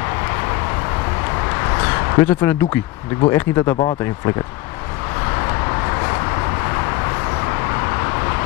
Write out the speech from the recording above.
Ik weet even een doekie, want ik wil echt niet dat daar water in flikkert.